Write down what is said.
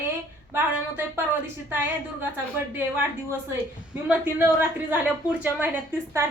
बावड्या म्हणतोय परवा दिवशी आहे दुर्गाचा बर्थडे, वाढदिवस आहे. मी म्हणते नवरात्री झाल्या पुढच्या महिन्यात 30 तारखेला.